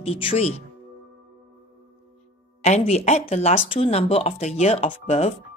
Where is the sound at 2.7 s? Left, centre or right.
Centre.